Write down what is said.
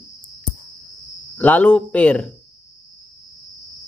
Lalu pair.